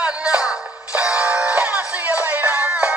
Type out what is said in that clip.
Can I see you later?